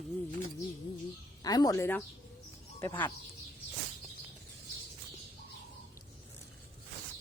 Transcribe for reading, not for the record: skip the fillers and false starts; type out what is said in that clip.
เอาให้หมดเลยเนาะ ไปผัด